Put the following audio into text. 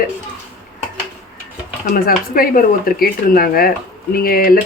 நம்ம சப்ஸ்கிரைபர் ஒருத்தர் கேட்டிருந்தாங்க, நீங்கள் எல்லா.